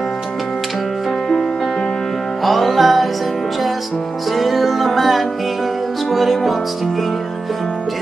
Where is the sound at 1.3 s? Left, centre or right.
Centre.